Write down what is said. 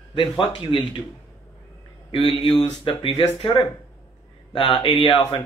Then what you will do? You will use the previous theorem, the area of a